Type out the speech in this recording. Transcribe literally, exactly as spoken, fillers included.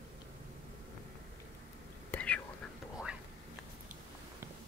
但是我们不会。